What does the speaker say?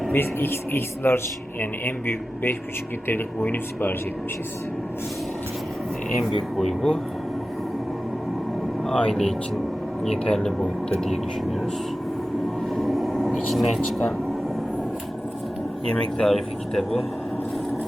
Biz XX large, yani en büyük 5,5 litrelik boyunu sipariş etmişiz. En büyük boyu bu. Aile için yeterli boyutta diye düşünüyoruz. İçinden çıkan yemek tarifi kitabı.